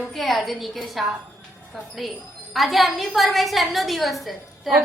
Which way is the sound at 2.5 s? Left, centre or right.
Centre.